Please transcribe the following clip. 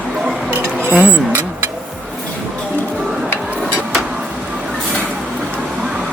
อืม